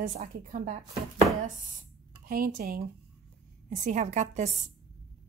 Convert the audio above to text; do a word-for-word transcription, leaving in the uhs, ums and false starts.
I could come back with this painting and see how I've got this.